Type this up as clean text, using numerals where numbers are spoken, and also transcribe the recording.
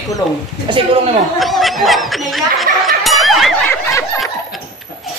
Kulong. Kasi kulong nimo.